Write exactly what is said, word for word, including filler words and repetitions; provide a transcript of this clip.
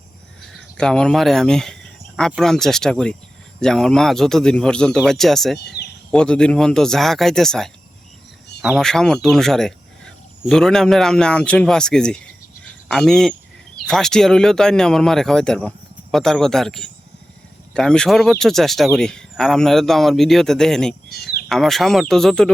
তো আমার মারে আমি আপ্রাণ চেষ্টা করি যে আমার মা যতদিন পর্যন্ত বাচ্চা আছে অতদিন পর্যন্ত যা খাইতে চায় আমার সামর্থ্য অনুসারে। ধরুন আপনার আপনি আনছেন পাঁচ কেজি, আমি ফার্স্ট ইয়ার হইলেও তো আইনি আমার মারে খাওয়াইতে পারবো, কথার কথা আর কি। তা আমি সর্বোচ্চ চেষ্টা করি। আর আপনারা তো আমার ভিডিওতে দেখে নি আমার সামর্থ্য যতটুকু।